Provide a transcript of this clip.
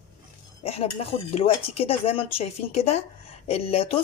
إحنا بناخد دلوقتي كده زي ما أنتم شايفين كده التوست.